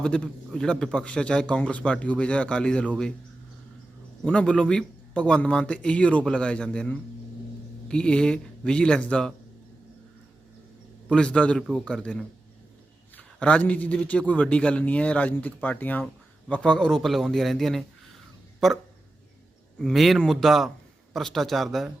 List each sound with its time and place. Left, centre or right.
0.0 s speech: centre
4.2 s speech: centre
11.1 s a man's voice: centre
19.8 s a man's voice: centre